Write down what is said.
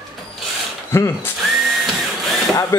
That